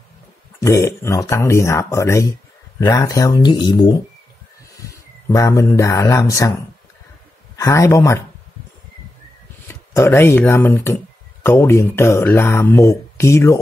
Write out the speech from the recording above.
để nó tăng điện áp ở đây ra theo như ý muốn. Và mình đã làm sẵn hai bo mạch. Ở đây là mình câu điện trở là 1 kilo.